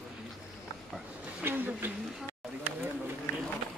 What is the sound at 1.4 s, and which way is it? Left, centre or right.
Speech, right.